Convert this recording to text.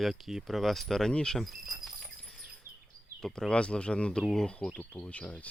Як її привезти раніше, то привезли вже на другу охоту, виходить.